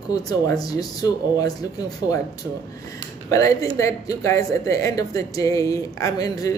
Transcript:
Khutso was used to or was looking forward to. But I think that you guys, at the end of the day, I mean,